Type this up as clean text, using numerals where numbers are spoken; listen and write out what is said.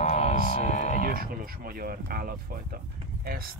Az egy őshonos magyar állatfajta. Ezt